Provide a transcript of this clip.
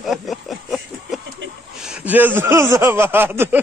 Jesus amado.